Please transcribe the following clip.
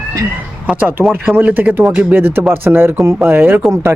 আচ্ছা, তোমার ফ্যামিলি থেকে তোমাকে বিয়ে দিতে পারছে না, এরকমটা।